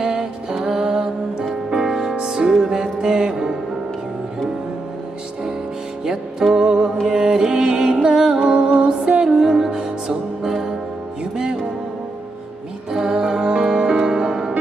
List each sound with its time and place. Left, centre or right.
0.0 s music: right
6.5 s music: centre
9.4 s music: centre
10.5 s brass instrument: centre
12.9 s music: right